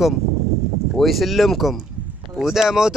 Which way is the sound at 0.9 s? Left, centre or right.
Centre.